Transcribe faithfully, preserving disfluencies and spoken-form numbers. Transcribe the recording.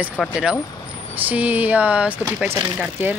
Foarte rău. Și uh, copii pe aici prin cartier.